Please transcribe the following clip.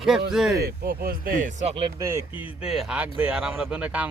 খেপছে। Propose দে, chocolate দে, kiss দে, হাক দে, আর আমরা দোনে কাম।